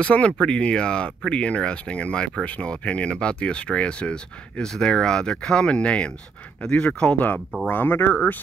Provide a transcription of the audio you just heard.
Something pretty interesting in my personal opinion about the Astraeuses is their common names. Now these are called barometer